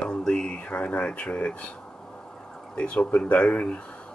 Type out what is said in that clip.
On the high nitrates, it's up and down.